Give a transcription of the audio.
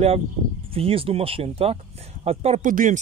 Для в'їзду машин, так? А тепер подивимося.